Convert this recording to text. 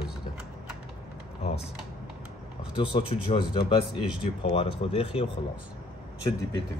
De. Has. Wextê wisa çû cihazî de bes HD power xwe dêxî û xilas. Çi dî pê.